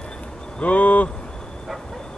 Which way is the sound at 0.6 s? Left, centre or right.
Left.